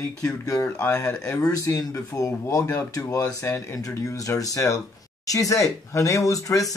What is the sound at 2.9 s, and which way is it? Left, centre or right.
A man's voice, left.